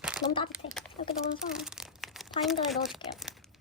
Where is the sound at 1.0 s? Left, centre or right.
Left.